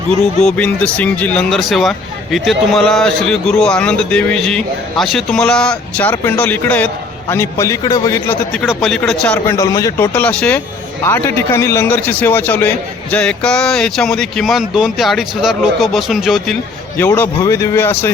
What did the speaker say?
गुरु गोविंद सिंगजी लंगर सेवा. इथे तुम्हाला श्री गुरु आनंद देवीजी असे तुम्हाला चार पेंडॉल इकडे आहेत आणि पलीकडे बघितलं तर तिकडे पलीकडे चार पेंडॉल, म्हणजे टोटल असे आठ ठिकाणी लंगरची सेवा चालू आहे, ज्या एका ह्याच्यामध्ये किमान 2,000 ते 2,500 लोक बसून जेवतील एवढं भव्य दिव्य असं.